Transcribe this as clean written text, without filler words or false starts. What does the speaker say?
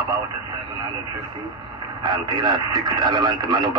About 750, antenna 6 element.